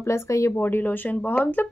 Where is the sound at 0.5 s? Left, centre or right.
Left.